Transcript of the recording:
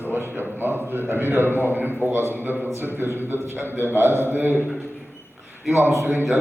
Savaş yapmazdı. Emir el-Müminin boğazında kılçık, gözünde diken demezdi. İmam Hüseyin.